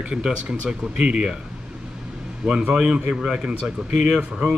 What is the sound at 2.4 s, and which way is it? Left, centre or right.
A man's voice, right.